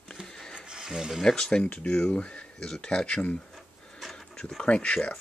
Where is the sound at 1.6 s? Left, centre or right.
Left.